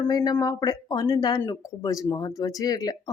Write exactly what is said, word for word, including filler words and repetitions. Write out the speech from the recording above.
મહિનામાં આપણે અન્નદાનનું ખૂબ જ મહત્ત્વ છે, એટલે.